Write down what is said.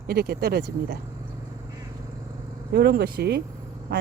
이렇게 떨어집니다. 이런 것이.